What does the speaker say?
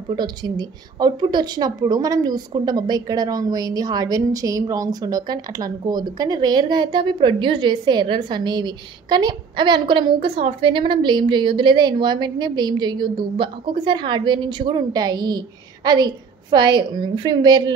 Output వచ్చింది. Output వచ్చినప్పుడు మనం చూసుకుంటాం, అబ్బాయి ఎక్కడ రాంగ్ పోయింది, హార్డ్వేర్ నుంచి ఏం రాంగ్స్ ఉండవు, కానీ అట్లా అనుకోవద్దు. కానీ రేర్గా అయితే అవి ప్రొడ్యూస్ చేసే ఎర్రర్స్ అనేవి, కానీ అవి అనుకోలేము. ఊరికే సాఫ్ట్వేర్నే మనం బ్లేమ్ చేయొద్దు, లేదా ఎన్వైర్న్మెంట్నే బ్లేమ్ చేయొద్దు. ఒక్కొక్కసారి హార్డ్వేర్ నుంచి కూడా ఉంటాయి. అది ఫర్మ్వేర్.